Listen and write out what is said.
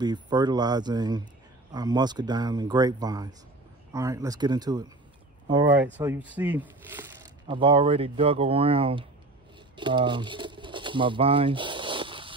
Be fertilizing muscadine and grapevines. All right, let's get into it. All right, so you see I've already dug around my vines.